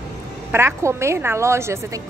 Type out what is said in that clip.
Pra comer na loja, você tem que